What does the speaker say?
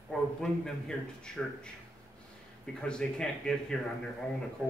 Or bring them here to church because they can't get here on their own accord.